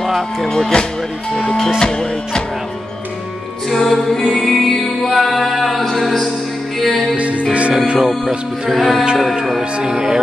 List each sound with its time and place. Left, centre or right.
0.0 s speech: centre
0.5 s speech: centre
1.8 s music: centre
3.7 s music: centre
7.2 s music: right
7.7 s music: centre
8.6 s music: centre
9.8 s speech: centre